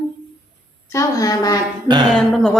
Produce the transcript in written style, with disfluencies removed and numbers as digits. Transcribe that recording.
25 บาท แม่นเพิ่นบอกว่